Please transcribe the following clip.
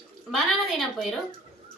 Banana తినపోయారు.